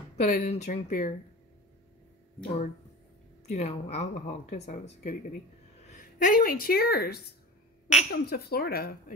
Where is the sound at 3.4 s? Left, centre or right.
Left.